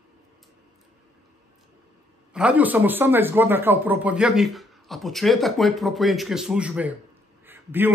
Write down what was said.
Radio sam 18 godina kao propovjednik, a početak moje propovjedničke službe bilo